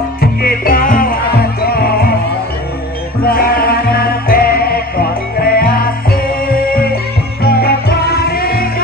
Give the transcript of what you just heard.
Kita lakoni jaranan pekon kreasi.